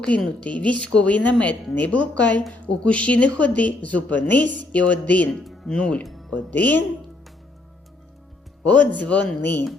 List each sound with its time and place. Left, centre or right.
0.3 s a woman's voice: left
5.3 s speech: centre
5.6 s a woman's voice: centre
6.0 s music: centre
6.5 s speech: left
8.6 s speech: left